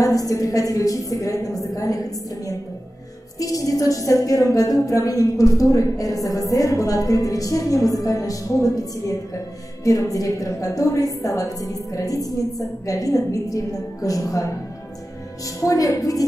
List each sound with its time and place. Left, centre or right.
0.0 s a woman's voice: left